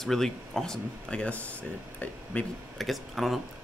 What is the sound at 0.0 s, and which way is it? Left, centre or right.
Speech, centre.